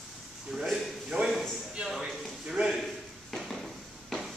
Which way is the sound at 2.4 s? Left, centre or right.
Centre.